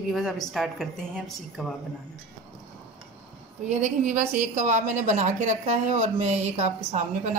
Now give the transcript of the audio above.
Viewers अब start करते हैं अब सीख कबाब बनाना। तो ये देखिए व्यूअर्स, एक कबाब मैंने बना के रखा है और मैं एक आपके सामने बना।